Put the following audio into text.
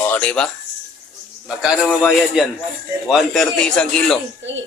O, di ba? Magkano mabayad yan? 130 isang kilo.